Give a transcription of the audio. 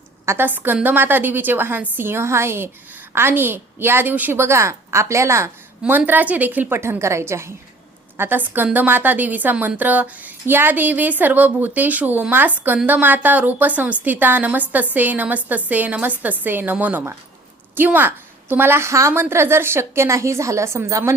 आता स्कंदमाता देवीचे वाहन सिंह आहे आणि या दिवशी बघा आपल्याला मंत्राचे देखील पठण करायचे आहे. आता स्कंदमाता देवीचा मंत्र, या देवी सर्व भूतेषु मा स्कंदमाता रूपसंस्थिता नमस्तस्ये नमस्तस्ये नमस्तस्ये नमो नमः. किंवा तुम्हाला हा मंत्र जर शक्य नाही झालं समजा.